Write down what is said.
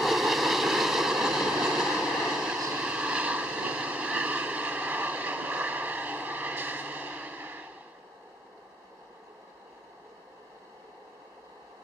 (no speech)